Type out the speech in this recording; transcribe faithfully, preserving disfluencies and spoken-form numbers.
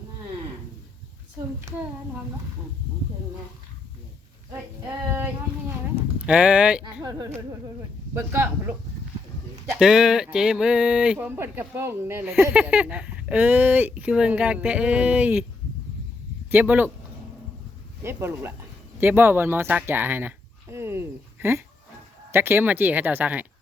น่า ชมเพื่อนทำละ อ่ะน้องเชิงนะเอ้ยเอ้ย ทำยังไงไหม เอ้ย น่ะโทษโทษโทษโทษโทษเบิ่งกล้องพุ่นลูก เตอเจมเอ้ย ผมเพิ่นกระโปรงแน่เลยเด้อเดี๋ยวนี้เนาะ เอ้ยคือเบิ่งกากแต่เอ้ยเจ็บบ่ลูก เจ็บบ่ลูกล่ะ เจ็บบ่บนหมอซักยาให้นะ เออ ฮะจักเข็มมาจี้เขาเจ้าซักให้